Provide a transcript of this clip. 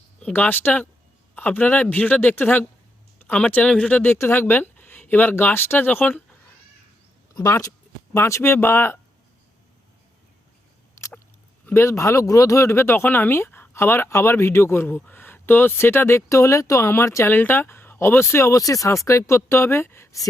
গাছটা আপনারা ভিডিওটা দেখতে আমার চ্যানেল ভিডিওটা দেখতে থাকবেন। এবার গাছটা যখন বাঁচবে বা বেশ ভালো গ্রোথ হয়ে উঠবে, তখন আমি আবার ভিডিও করব। তো সেটা দেখতে হলে তো আমার চ্যানেলটা অবশ্যই অবশ্যই সাবস্ক্রাইব করতে হবে।